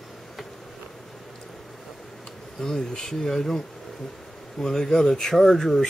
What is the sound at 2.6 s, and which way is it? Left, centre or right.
Speech, left.